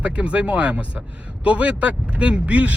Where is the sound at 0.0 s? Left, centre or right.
Right.